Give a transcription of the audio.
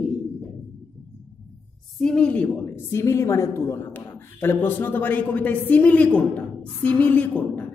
Simile বলে। Simile মানে তুলনা করা। তাহলে প্রশ্ন হতে পারে এই কবিতায় সিমিলি কোনটা? সিমিলি কোনটা?